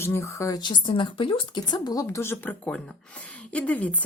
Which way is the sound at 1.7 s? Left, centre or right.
Left.